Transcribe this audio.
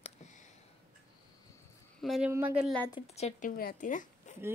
मेरी मम्मा अगर लाती तो चटनी बनाती ना।